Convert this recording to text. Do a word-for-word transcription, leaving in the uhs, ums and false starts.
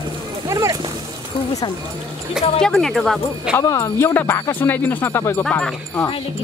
के भन्ने त बाबु? अब एउटा भाका सुनाइदिनुहोस् न तपाईँको पालो। अँ।